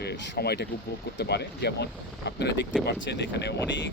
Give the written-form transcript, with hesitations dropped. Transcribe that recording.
সময়টাকে উপভোগ করতে পারে। যেমন আপনারা দেখতে পাচ্ছেন এখানে অনেক।